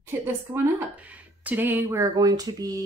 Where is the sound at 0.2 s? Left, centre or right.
Centre.